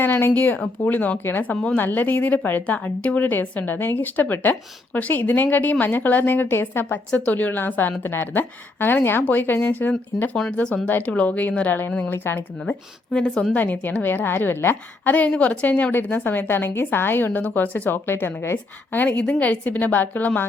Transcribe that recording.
ഞാനാണെങ്കിൽ പൂളി നോക്കിയാണ്. സംഭവം നല്ല രീതിയിൽ പഴുത്ത അടിപൊളി ടേസ്റ്റ് ഉണ്ടായിരുന്നു, എനിക്കിഷ്ടപ്പെട്ട്. പക്ഷേ ഇതിനേക്കാട്ടി ഈ മഞ്ഞ കളറിനേക്കാൾ ടേസ്റ്റ് ആ പച്ച തൊലിയുള്ള ആ സാധനത്തിനായിരുന്നു. അങ്ങനെ ഞാൻ പോയി കഴിഞ്ഞ ശേഷം എന്റെ ഫോണെടുത്ത് സ്വന്തമായിട്ട് വ്ളോഗ് ചെയ്യുന്ന ഒരാളെയാണ് നിങ്ങൾ ഈ കാണിക്കുന്നത്. ഇതെന്റെ സ്വന്തം അനിയത്തിയാണ്, വേറെ ആരുമല്ല. അത് കഴിഞ്ഞ് കുറച്ച് കഴിഞ്ഞ് അവിടെ ഇരുന്ന സമയത്താണെങ്കിൽ സായി കൊണ്ടുവന്ന് കുറച്ച് ചോക്ലേറ്റ് ആണ് ഗൈസ്. അങ്ങനെ ഇതും കഴിച്ച് പിന്നെ ബാക്കിയുള്ള മാങ്ങ.